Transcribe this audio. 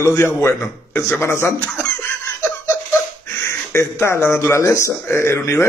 Los días buenos, en Semana Santa. Está la naturaleza, el universo.